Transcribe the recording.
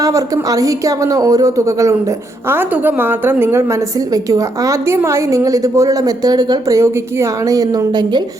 എല്ലാവർക്കും അർഹിക്കാവുന്ന ഓരോ തുകകളുണ്ട്. ആ തുക മാത്രം നിങ്ങൾ മനസ്സിൽ വയ്ക്കുക. ആദ്യമായി നിങ്ങൾ ഇതുപോലുള്ള മെത്തേഡുകൾ പ്രയോഗിക്കുകയാണ് എന്നുണ്ടെങ്കിൽ